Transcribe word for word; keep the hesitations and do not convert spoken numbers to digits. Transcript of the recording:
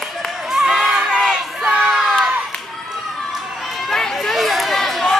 Back to you.